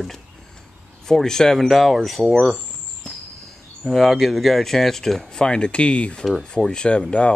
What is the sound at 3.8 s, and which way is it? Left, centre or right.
Speech, centre.